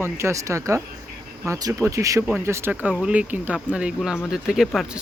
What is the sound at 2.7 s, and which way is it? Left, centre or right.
Speech, right.